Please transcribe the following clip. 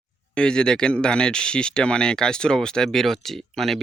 এই যে দেখেন ধানের শীষটা মানে কাস্তর অবস্থায় বের হচ্ছে, মানে।